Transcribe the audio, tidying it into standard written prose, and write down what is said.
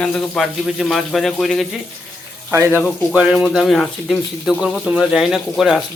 এখান থেকে পার্টি পেঁচে মাছ ভাজা করে রেখেছি। আর এই দেখো কুকারের মধ্যে আমি হাঁসের ডিম সিদ্ধ করবো। তোমরা জানি না কুকারে হাঁসের।